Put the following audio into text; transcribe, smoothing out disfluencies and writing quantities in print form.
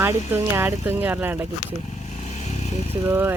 ആടിത്തൂങ്ങി ആടിത്തൂങ്ങി പറഞ്ഞ കിച്ചു. കിച്ചുതോ.